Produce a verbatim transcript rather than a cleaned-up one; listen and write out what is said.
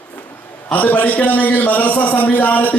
അത് പഠിക്കണമെങ്കിൽ മദ്രസ സംവിധാനത്തിൽ.